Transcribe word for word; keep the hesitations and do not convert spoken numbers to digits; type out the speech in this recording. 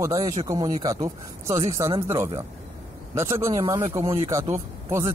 Podaje się komunikatów, co z ich stanem zdrowia? Dlaczego nie mamy komunikatów pozytywnych?